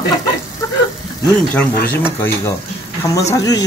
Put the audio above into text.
누님 잘 모르십니까? 이거 한번 사주시.